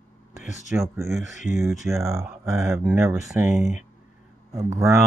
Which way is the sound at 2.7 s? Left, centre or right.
Centre.